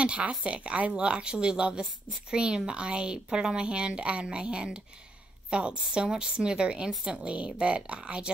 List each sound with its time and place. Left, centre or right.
0.0 s a woman's voice: right